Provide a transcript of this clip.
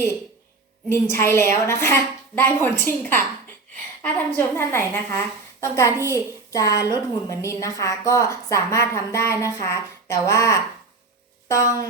นินใช้แล้วนะคะ ได้ผลจริงค่ะ ถ้าท่านผู้ชมท่านไหนนะคะ ต้องการที่จะลดหุ่นเหมือนนินนะคะ ก็สามารถทำได้นะคะ แต่ว่า ต้อง